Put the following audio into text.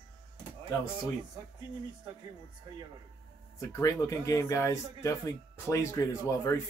That was sweet. It's a great looking game, guys. Definitely plays great as well. Very